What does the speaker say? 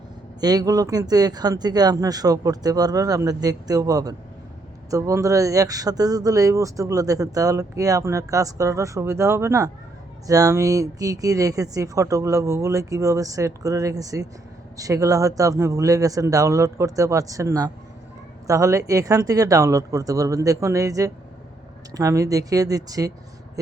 এইগুলো কিন্তু এখান থেকে আপনি শো করতে পারবেন, আপনি দেখতেও পাবেন। তো বন্ধুরা, একসাথে যদি এই বস্তুগুলো দেখেন তাহলে কি আপনার কাজ করাটা সুবিধা হবে না? যে আমি কি কি রেখেছি, ফটোগুলো গুগলে কীভাবে সেট করে রেখেছি সেগুলো হয়তো আপনি ভুলে গেছেন, ডাউনলোড করতে পারছেন না, তাহলে এখান থেকে ডাউনলোড করতে পারবেন। দেখুন, এই যে আমি দেখিয়ে দিচ্ছি।